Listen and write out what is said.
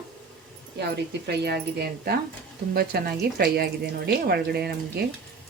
ಯಾವ ರೀತಿ ಫ್ರೈ ಆಗಿದೆ ಅಂತ. ತುಂಬ ಚೆನ್ನಾಗಿ ಫ್ರೈ ಆಗಿದೆ ನೋಡಿ. ಒಳಗಡೆ ನಮಗೆ.